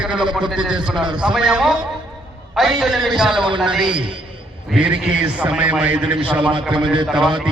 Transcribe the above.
పూర్తి చేసుకున్నారు. సమయము 5 నిమిషాలు ఉన్నది. వీరికి సమయం 5 నిమిషాలు మాత్రమే. తర్వాత.